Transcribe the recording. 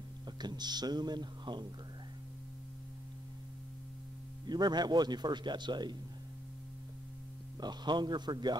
A consuming hunger. You remember how it was when you first got saved? A hunger for God.